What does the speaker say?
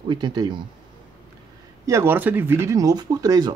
81. E agora você divide de novo por 3, ó.